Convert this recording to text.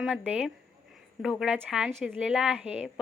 मध्ये ढोकळा छान शिजलेला आहे.